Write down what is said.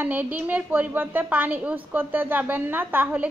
ডিমের পরিবর্তে পানি ইউজ করতে যাবেন না, তাহলে।